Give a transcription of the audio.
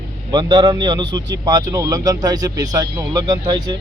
બંધારણની અનુસૂચિ 5નું ઉલ્લંઘન થાય છે, પેસા એક્ટનું ઉલ્લંઘન થાય છે.